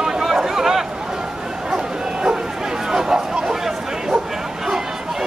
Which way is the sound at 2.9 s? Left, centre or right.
Centre.